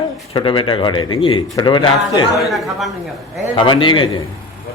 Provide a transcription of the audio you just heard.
ছোট বেটা ঘরে নাকি? ছোট বেটা আসছে, খাবার নিয়ে গেছে।